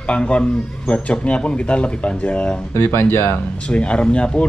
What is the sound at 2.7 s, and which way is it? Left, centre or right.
Speech, left.